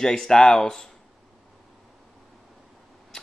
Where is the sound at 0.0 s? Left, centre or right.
Centre.